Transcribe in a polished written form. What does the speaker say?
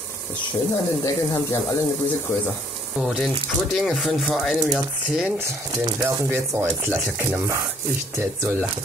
Das Schöne an den Deckeln haben, die haben alle eine gewisse Größe. So, den Pudding von vor einem Jahrzehnt, den werden wir jetzt... Oh, jetzt lasse ich keine. Ich tät so lachen.